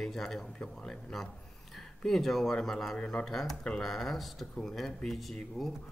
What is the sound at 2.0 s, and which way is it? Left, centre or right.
Speech, centre.